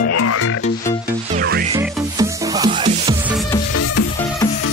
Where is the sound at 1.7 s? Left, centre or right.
Centre.